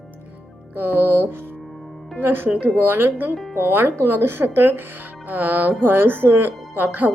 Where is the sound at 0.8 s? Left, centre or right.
Right.